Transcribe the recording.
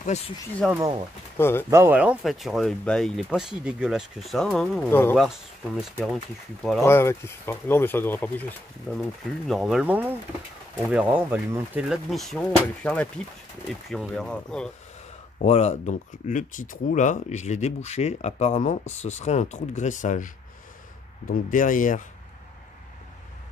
Près suffisamment. Ouais. Bah voilà, en fait, bah, il est pas si dégueulasse que ça. Hein. On va voir, en espérant qu'il fuit pas là. Ouais, qu'il fuit pas. Non, mais ça devrait pas bouger, ça. Bah non plus, normalement non. On verra, on va lui monter l'admission, on va lui faire la pipe, et puis on verra. Voilà. Voilà, donc le petit trou là, je l'ai débouché. Apparemment, ce serait un trou de graissage. Donc derrière.